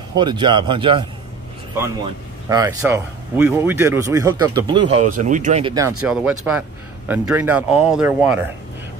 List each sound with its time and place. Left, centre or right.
0.1 s speech: centre
2.5 s speech: centre
6.0 s speech: centre